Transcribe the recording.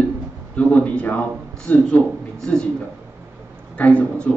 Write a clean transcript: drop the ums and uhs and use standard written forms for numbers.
如果你想要制作你自己的，该怎么做？